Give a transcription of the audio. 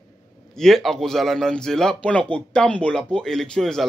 Ye akozala na nzela mpona kotambola mpo élection ezala.